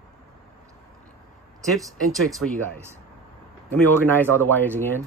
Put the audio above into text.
Tips and tricks for you guys. Let me organize all the wires again.